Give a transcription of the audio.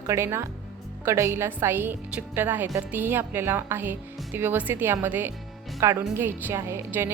कडेना कढईला साई चिकटत आहे, तर तीही आपल्याला आहे ती व्यवस्थित यामध्ये काढून घ्यायची आहे.